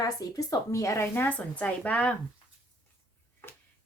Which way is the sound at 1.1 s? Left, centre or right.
Left.